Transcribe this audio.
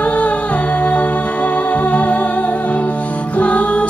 Close.